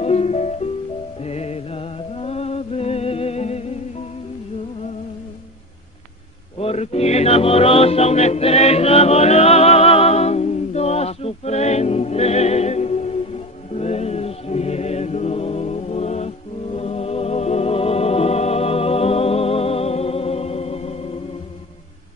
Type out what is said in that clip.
De la bella, por quien amorosa una estrella volando a su frente del cielo bajó.